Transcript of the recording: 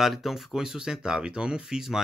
Então ficou insustentável. Então eu não fiz mais.